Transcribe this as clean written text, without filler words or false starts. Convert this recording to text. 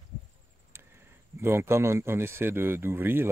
Donc quand on essaie d'ouvrir,